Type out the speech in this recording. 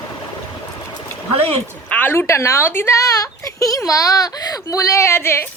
ভালোই হয়েছে। আলুটা নাও দিদা। ই মা, ভুলে গেছে।